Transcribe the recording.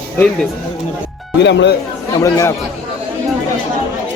ഉണ്ട്. ഇതിൽ നമ്മളിങ്ങനെ ആക്കും.